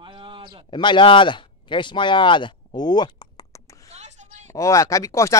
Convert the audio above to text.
É malhada. Quer isso malhada. Boa. Olha, cabe encostar.